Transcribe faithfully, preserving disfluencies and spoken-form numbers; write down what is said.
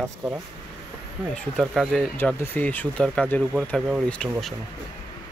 কাজ করা। হ্যাঁ, সুতার কাজে জারদোসি সুতার কাজের উপরে থাকবে আবার স্টোন বসানো।